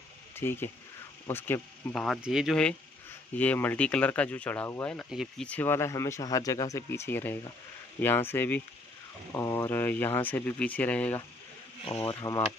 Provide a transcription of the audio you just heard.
ठीक है। उसके बाद ये जो है ये मल्टी कलर का जो चढ़ा हुआ है ना, ये पीछे वाला हमेशा हर जगह से पीछे ही रहेगा, यहाँ से भी और यहाँ से भी पीछे रहेगा। और हम आप।